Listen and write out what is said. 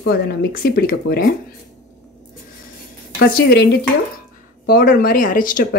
இப்போ அதை நான் மிக்சி பிடிக்க போகிறேன். ஃபஸ்ட்டு இது ரெண்டுத்தையும் பவுடர் மாதிரி அரைச்சிட்ட.